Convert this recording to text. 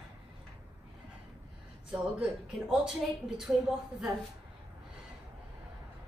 So good. You can alternate in between both of them.